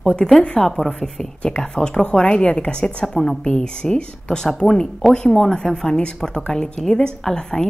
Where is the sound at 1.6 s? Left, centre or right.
Centre.